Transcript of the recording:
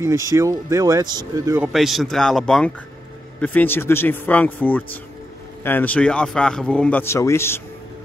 Financieel deel, de Europese Centrale Bank, bevindt zich dus in Frankfurt. Ja, en dan zul je afvragen waarom dat zo is.